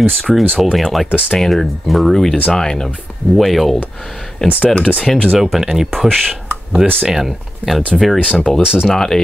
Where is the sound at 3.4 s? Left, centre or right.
Centre.